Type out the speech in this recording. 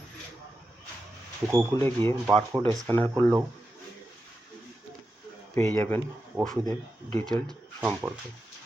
গুগলে গিয়ে barcode scanner করলেও পেয়ে যাবেন ওষুধের ডিটেলস সম্পর্কে।